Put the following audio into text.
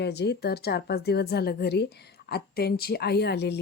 तर 4-5 दिवस झालं घरी आत्यांची आई आलेली.